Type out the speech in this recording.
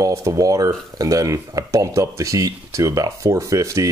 Off the water, and then I bumped up the heat to about 450.